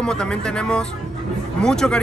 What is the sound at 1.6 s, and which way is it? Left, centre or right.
Speech, centre.